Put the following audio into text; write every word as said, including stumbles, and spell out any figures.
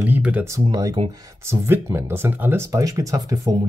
Liebe, der Zuneigung zu widmen. Das sind alles beispielhafte Formulierungen.